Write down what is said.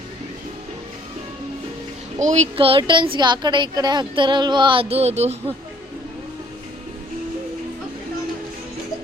ಓ, ಈ ಕರ್ಟನ್ಸ್ಗೆ ಆ ಕಡೆ ಈ ಕಡೆ ಹಾಕ್ತಾರಲ್ವಾ, ಅದು.